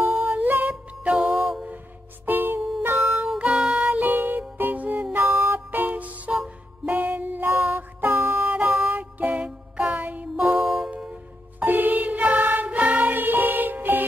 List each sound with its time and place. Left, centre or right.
0.0 s music: right
2.2 s music: right
3.4 s music: centre
3.8 s music: right
5.1 s music: right
8.5 s music: right
11.6 s music: right